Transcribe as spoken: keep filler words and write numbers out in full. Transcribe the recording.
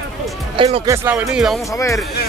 En lo que es la avenida, vamos a ver.